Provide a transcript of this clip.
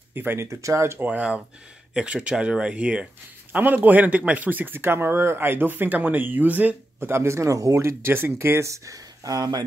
if I need to charge, or I have extra charger right here. I'm gonna go ahead and take my 360 camera. I don't think I'm gonna use it, but I'm just gonna hold it just in case I